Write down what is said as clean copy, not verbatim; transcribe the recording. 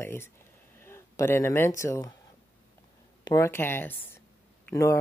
But in a mental broadcast, nor.